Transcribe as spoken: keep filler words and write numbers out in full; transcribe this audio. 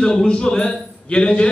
Buluşma ve geleceğe.